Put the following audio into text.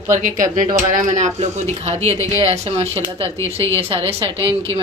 ऊपर के कैबिनेट वगैरह मैंने आप लोगों को दिखा दिए थे कि ऐसे माशाल्लाह तरतीब से ये सारे सेट हैं इनकी।